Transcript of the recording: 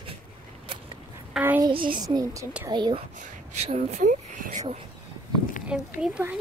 I just need to tell you something. So, everybody.